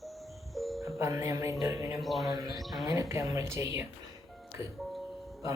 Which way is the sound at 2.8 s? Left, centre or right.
Right.